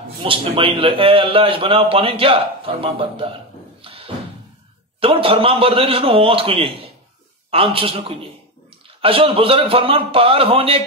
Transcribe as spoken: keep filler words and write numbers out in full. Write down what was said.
मुस्लिमैन। ए अल्लाह अस बनाव पनन क्या फरमान बरदार। दपन फरमान बरदारी छुन वोत कुने, अन छुस न कुने। अस बुजुर्ग फरमान पार होने।